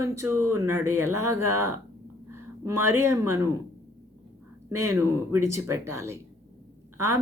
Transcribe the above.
ఉన్నాడు, ఎలాగా మరియమ్మను నేను విడిచిపెట్టాలి?